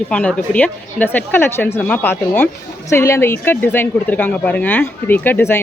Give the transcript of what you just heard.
ஷிஃபானில் இருக்கக்கூடிய இந்த set collections நம்ம பார்த்துருவோம். ஸோ இதில் அந்த இக்கட் டிசைன் கொடுத்துருக்காங்க பாருங்கள். இது இக்கட் டிசைன்.